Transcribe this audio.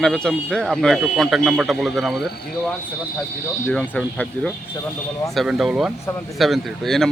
বেচার মধ্যে আপনার একটু কন্ট্যাক্ট নাম্বারটা বলে দেন আমাদের। 01750 01750 711 711 732 এই।